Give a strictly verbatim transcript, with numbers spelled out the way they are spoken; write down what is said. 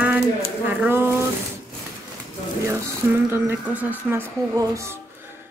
Arroz, Dios, un montón de cosas, más jugos.